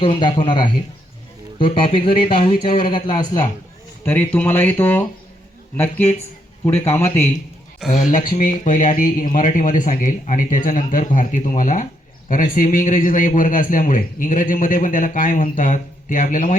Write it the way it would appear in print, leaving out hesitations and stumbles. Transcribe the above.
करून दाखवणार आहे. तो टॉपिक जरी दहावीच्या वर्गातला असला तरी तुम्हालाही तो नक्कीच पुढे कामात येईल. लक्ष्मी पहिले आधी मराठीमध्ये सांगेल आणि त्याच्यानंतर भारती तुम्हाला, कारण सेमी इंग्रजीचा एक वर्ग असल्यामुळे इंग्रजीमध्ये पण त्याला काय म्हणतात ते आपल्याला माहिती.